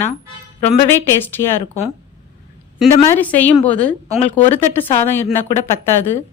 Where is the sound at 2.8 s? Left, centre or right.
Centre.